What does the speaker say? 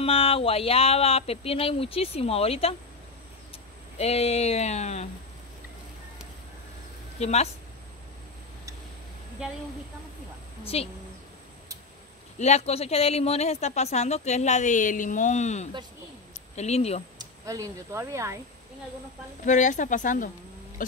Guayaba, pepino, hay muchísimo ahorita. ¿Qué más? Ya digo jícama, sí va. Sí. La cosecha de limones está pasando, que es la de limón, el indio. El indio todavía hay. En algunos palos. Pero ya está pasando. O